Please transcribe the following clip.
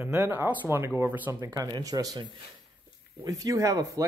And then I also want to go over something kind of interesting. If you have a